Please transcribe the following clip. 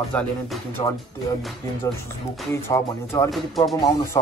मजाले नै देखिन्छ। अलिक डेन्जर लुकै छ भने चाहिँ अलिकति प्रब्लम आउन सक्छ।